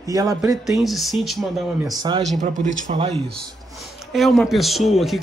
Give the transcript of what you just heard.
E ela pretende sim te mandar uma mensagem para poder te falar isso. É uma pessoa que